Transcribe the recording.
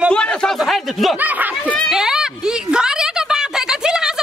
तोरे सास हार दे। नहीं हारते। ए ई घरे के बात है, कथी ला।